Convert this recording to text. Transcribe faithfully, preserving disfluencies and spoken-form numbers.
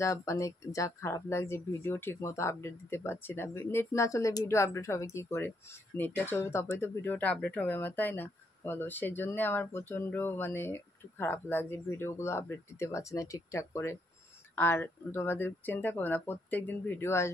যা মানে যা খারাপ লাগছে, ভিডিও ঠিক মতো আপডেট দিতে পারছি না। নেট না চলে ভিডিও আপডেট হবে কী করে? নেটটা চলবে তবেই তো ভিডিওটা আপডেট হবে আমার, তাই না বলো? সেই জন্যে আমার প্রচণ্ড মানে একটু খারাপ লাগছে, ভিডিওগুলো আপডেট দিতে পারছি না ঠিকঠাক করে। আর তোমাদের চিন্তা করো না, প্রত্যেক দিন ভিডিও আসবে।